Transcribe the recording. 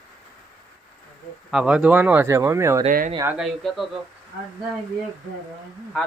આ વધવાનો છે મમ્મી, હવે એની આગાહી કેતો તો. 8 10 એક ધારે.